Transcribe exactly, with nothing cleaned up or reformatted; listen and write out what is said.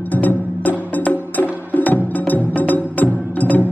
(no speech)